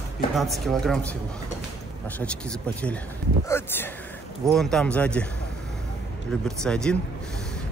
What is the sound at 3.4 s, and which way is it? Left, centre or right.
Speech, centre.